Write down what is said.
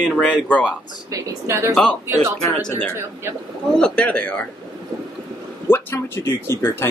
Red growouts. Babies. No, there's the adults parents in there. Too. Yep. Oh, look, there they are. What temperature do you keep your tank?